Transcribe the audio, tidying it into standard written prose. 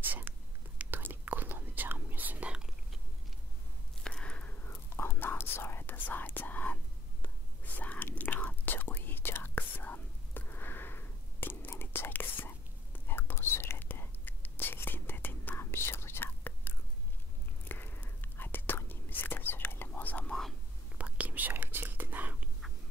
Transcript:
İçin tonik kullanacağım yüzüne. Ondan sonra da zaten sen rahatça uyuyacaksın. Dinleneceksin ve bu sürede cildin de dinlenmiş olacak. Hadi toniğimizi de sürelim o zaman. Bakayım şöyle cildine.